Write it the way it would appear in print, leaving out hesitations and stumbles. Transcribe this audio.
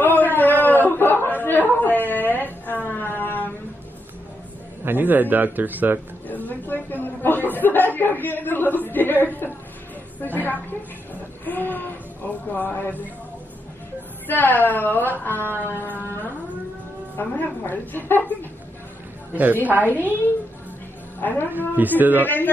Oh no! Oh no! I knew that doctor sucked. It looks like a little ball sack. I'm getting a little scared. Who's your doctor? Oh god. So, I'm gonna have a heart attack. Is she hiding? I don't know. You still don't.